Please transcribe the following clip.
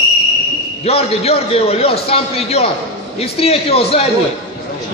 Дергай, дергай его, Леш, сам придет. И встреть его задний.